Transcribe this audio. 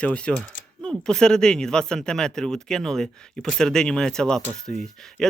Ось, ну, посередині 2 см відкинули, і посередині у мене ця лапа стоїть. Я